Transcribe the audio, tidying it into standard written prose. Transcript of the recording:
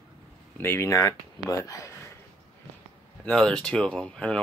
Maybe not, but no, there's two of them. I don't know.